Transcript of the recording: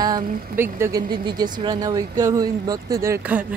Big Dog and Dindi just run away, going back to their car.